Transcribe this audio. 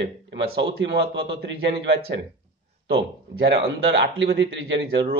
એમાં સૌથી મહત્વ તો ત્રિજ્યાની જ વાત છે ને. તો જ્યારે અંદર આટલી બધી ત્રિજ્યાની જરૂર.